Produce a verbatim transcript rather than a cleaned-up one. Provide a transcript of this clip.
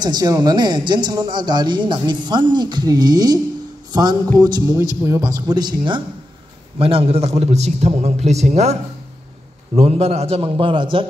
Chanchiarona ne jen salon a gari nangni fan ni kri fan ko chmungi chmungi basukbode singa maina anggra dakbode bulsi gittam onang play senga loan ba raja mangba raja.